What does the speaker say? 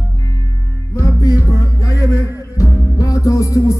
My people, you hear me? Waterhouse 2.